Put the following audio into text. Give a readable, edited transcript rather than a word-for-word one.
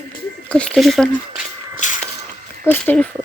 কস্তুরি পানা, কস্তুরি ফুল।